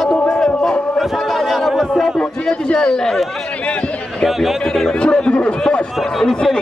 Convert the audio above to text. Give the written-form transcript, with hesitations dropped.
Meu irmão, essa galera, você é um bundinha de geleia. Direito de resposta, MC.